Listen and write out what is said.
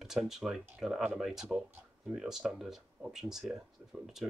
Potentially kind of animatable. You've got your standard options here. So if you wanted to